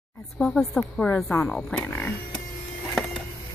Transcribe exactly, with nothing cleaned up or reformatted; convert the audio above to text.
as well as the horizontal planner.